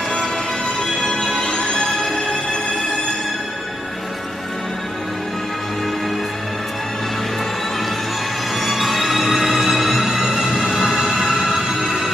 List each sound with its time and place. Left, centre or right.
1.1 s music: left
1.9 s music: centre
8.5 s music: centre